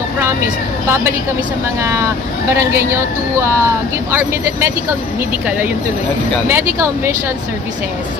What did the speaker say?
Promise, babalik kami sa mga barangay nyo to give our medical, ayun tuloy, Medical. Medical mission services.